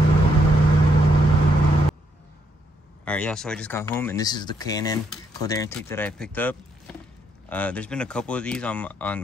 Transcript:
Alright, yeah, so I just got home and this is the K&N cold air intake that I picked up. There's been a couple of these on